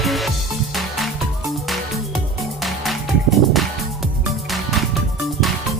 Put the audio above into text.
(no speech)